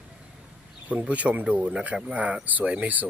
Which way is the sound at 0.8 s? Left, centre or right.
Right.